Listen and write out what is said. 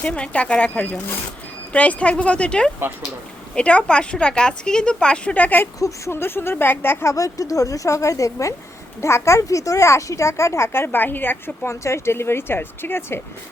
মানে টাকা রাখার জন্য। প্রাইস থাকবে কত এটার? 500 টাকা। এটাও 500 টাকা। আজকে কিন্তু 500 টাকায় খুব সুন্দর সুন্দর ব্যাগ দেখাবো, একটু ধৈর্য সহকারে দেখবেন। ঢাকার ভিতরে 80 টাকা, ঢাকার বাহিরে 150 ডেলিভারি চার্জ, ঠিক আছে?